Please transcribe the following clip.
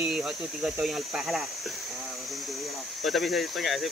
Waktu 3 tahun yang lepas lah. Ha, macam tu je lah. Oh, tapi saya teringat saya.